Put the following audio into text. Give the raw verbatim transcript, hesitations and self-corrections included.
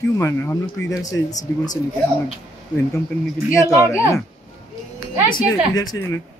क्यों मांग रहे हैं? हम लोग तो इधर से सिलीगुड़ी से लेके हम लोग तो इनकम करने के लिए तो आ रहे हैं ना, इसलिए इधर से।